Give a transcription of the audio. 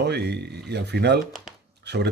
Y al final, sobre